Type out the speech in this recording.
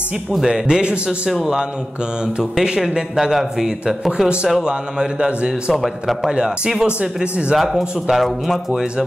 Se puder, deixa o seu celular num canto, deixa ele dentro da gaveta, porque o celular, na maioria das vezes, só vai te atrapalhar. Se você precisar consultar alguma coisa,